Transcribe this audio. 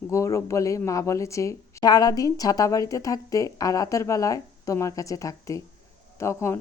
গৌরব বলে, মা বলেছে সারাদিন ছাতাবাড়িতে থাকতে আর রাতের বেলায় তোমার কাছে থাকতে। তখন।